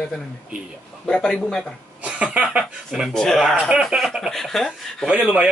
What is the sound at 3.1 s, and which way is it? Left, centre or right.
Speech, centre.